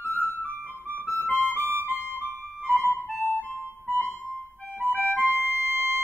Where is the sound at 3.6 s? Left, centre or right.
Right.